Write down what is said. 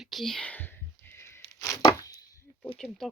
Такі. Потім так.